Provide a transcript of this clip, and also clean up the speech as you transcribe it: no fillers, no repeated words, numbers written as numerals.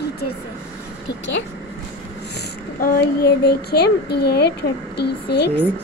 नीचे से, ठीक है। और ये देखिए, ये 36।